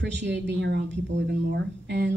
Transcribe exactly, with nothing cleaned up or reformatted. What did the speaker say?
Appreciate being around people even more. And